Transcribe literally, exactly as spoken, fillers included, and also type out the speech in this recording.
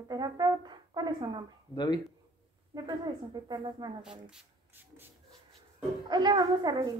Terapeuta. ¿Cuál es su nombre? David. Le paso a desinfectar las manos, David. Hoy le vamos a realizar.